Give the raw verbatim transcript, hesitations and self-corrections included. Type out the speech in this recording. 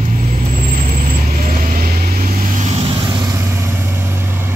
(no speech)